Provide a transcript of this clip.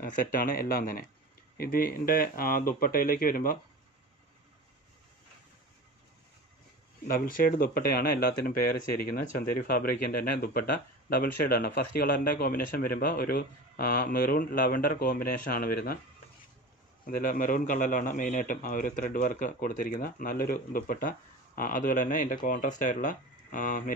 സെറ്റാണ് എല്ലാം തന്നെ. ഇതിന്റെ ദുപ്പട്ടയിലേക്ക് വരുമ്പോൾ ഡബിൾ ഷെയ്ഡ് ദുപ്പട്ടയാണ് എല്ലാത്തിനും പെയർ ചെയ്തിരിക്കുന്നത്. ചന്ദേരി ഫാബ്രിക്കിന്റെ തന്നെ ദുപ്പട്ട ഡബിൾ ഷെയ്ഡാണ്. ഫസ്റ്റ് കളറിന്റെ കോമ്പിനേഷൻ വരുമ്പോൾ ഒരു മെറൂൺ ലാവൻഡർ കോമ്പിനേഷനാണ് വരുന്നത്. അതിൽ മെറൂൺ കളറിലാണ് മെയിനായിട്ടും ആ ഒരു ത്രെഡ് വർക്ക് കൊടുത്തിരിക്കുന്നത്. നല്ലൊരു ദുപ്പട്ട. അതുപോലെ തന്നെ ഇതിന്റെ കോൺട്രാസ്റ്റ് ആയിട്ടുള്ള.